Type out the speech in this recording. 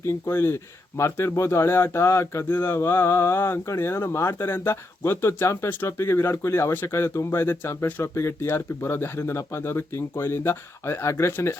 King Kohli ಮರ್ತಿರ್ಬೋದು ಹಳೆ ಆಟ ಕದಿಲವ ಅನ್ಕೊಂಡು ಏನೇನೋ ಮಾಡ್ತಾರೆ ಅಂತ ಗೊತ್ತು. ಚಾಂಪಿಯನ್ಸ್ ಟ್ರೋಫಿಗೆ ವಿರಾಟ್ ಕೊಹ್ಲಿ ಅವಶ್ಯಕತೆ ತುಂಬ ಇದೆ. ಚಾಂಪಿಯನ್ಸ್ ಟ್ರೋಫಿಗೆ TRP ಬರೋದು ಯಾರಿಂದನಪ್ಪ ಅಂತಂದ್ರೆ ಕಿಂಗ್ ಕೊಹ್ಲಿಯಿಂದ. ಅಗ್ರೆಷನ್.